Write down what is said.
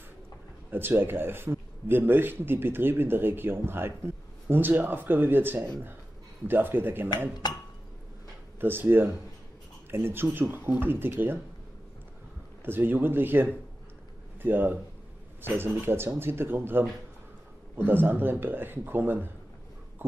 Zu ergreifen. Wir möchten die Betriebe in der Region halten. Unsere Aufgabe wird sein, und die Aufgabe der Gemeinden, dass wir einen Zuzug gut integrieren, dass wir Jugendliche, die ja, sei es einen Migrationshintergrund haben oder aus anderen Bereichen kommen,